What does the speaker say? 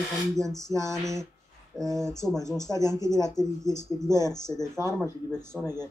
Famiglie anziane, insomma, ci sono state anche delle altre richieste diverse dai farmaci di persone che